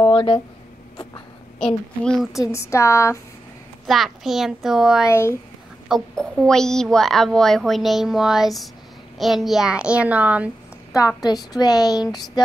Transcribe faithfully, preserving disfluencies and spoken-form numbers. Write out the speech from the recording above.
And Groot and stuff, Black Panther, Okoye, whatever her name was, and yeah, and um, Doctor Strange.